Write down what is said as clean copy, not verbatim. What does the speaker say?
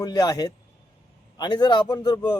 मूल्य आहेत. आणि जर आपण जर